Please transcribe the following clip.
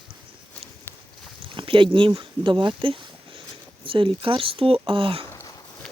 5 днів давати це лікарство, а